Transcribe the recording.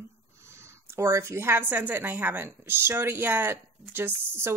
Or if you have sent it and I haven't showed it yet, just so